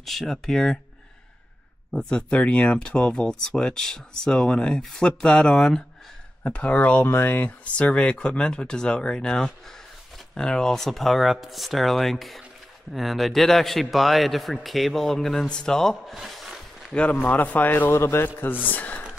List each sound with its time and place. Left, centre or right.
0.0 s a man's voice: centre
1.9 s a man's voice: centre
16.2 s a sound: centre
17.1 s a man's voice: left
18.7 s speech: left